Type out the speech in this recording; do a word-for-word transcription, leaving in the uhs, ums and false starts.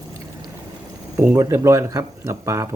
ปรุงรสเรียบร้อยแล้วครับน้ำปลา